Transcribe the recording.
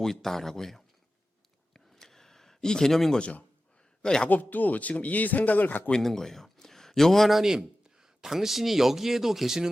있다라고 해요. 이 개념인 거죠. 그러니까 야곱도 지금 이 생각을 갖고 있는 거예요. 여호와 하나님, 당신이 여기에도 계시는